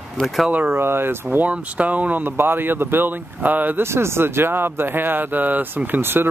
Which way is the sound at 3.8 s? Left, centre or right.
Right.